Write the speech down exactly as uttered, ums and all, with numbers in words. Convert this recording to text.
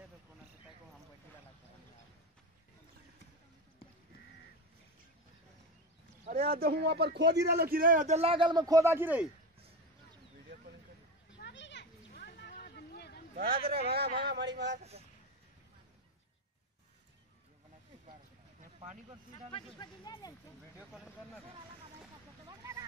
अरे आदे हुआ पर खोदी रहलो की रे, आदे लागल में खोदा की रे। भगा रे भगा भगा मारी भगा। पानी पर सीधा वीडियो कॉल करना।